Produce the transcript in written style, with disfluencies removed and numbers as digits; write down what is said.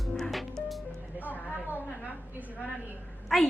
ออก5 โมงทันปะอีก15 นาที ไอ้